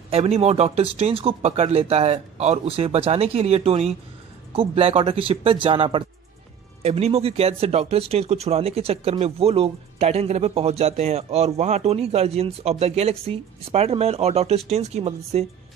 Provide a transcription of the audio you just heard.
Ebony मॉ doctor strange को पकड़ लेता है और उसे बचाने के लिए टोनी को ब्लैक ऑर्डर की शिप पर जाना पड़ता है। एबनी मॉ की कैद से डॉक्टर स्ट्रेंज को छुड़ाने के चक्कर में वो लोग टाइटन ग्रह पर पहुंच जाते हैं और वहां Tony Guardians of the Galaxy, Spiderman और डॉक्टर स्ट्रेंज की मदद से।